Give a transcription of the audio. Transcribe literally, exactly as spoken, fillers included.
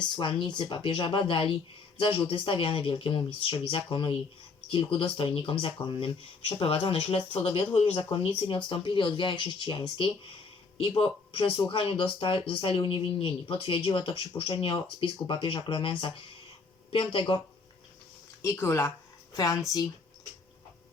Wysłannicy papieża badali zarzuty stawiane wielkiemu mistrzowi zakonu i kilku dostojnikom zakonnym. Przeprowadzone śledztwo dowiodło, iż zakonnicy nie odstąpili od wiary chrześcijańskiej i po przesłuchaniu dostali, zostali uniewinnieni. Potwierdziło to przypuszczenie o spisku papieża Klemensa piątego i króla Francji.